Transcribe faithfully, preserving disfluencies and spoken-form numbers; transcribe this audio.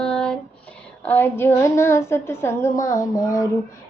આજના સત્સંગમાં મારું.